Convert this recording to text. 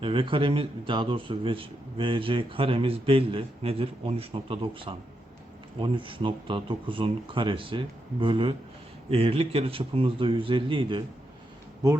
V karemiz, daha doğrusu VC karemiz belli. Nedir? 13.90. 13.9'un karesi bölü eğrilik yarıçapımız da 150 idi. Burada